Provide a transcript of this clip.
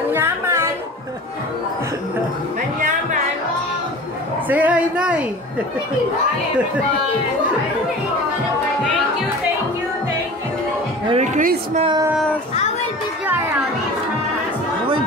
Manyaman. Manyaman. Say hi, Nay! Hi, everyone. Thank you, thank you, thank you. Merry Christmas! I will video around. Okay.